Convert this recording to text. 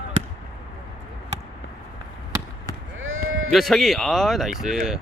밀어차기. 아, 나이스.